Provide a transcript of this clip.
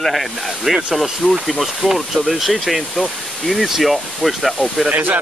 Verso l'ultimo scorcio del Seicento iniziò questa operazione.